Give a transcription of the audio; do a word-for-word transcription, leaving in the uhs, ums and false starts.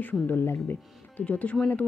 সুন্দর লাগবে। তো যত সময় না তোমার।